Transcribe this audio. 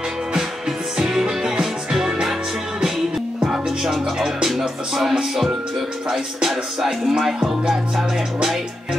You can see when things go naturally. Pop the trunk, I open up, I sold my soul a good price. Out of sight, my hoe got talent, right?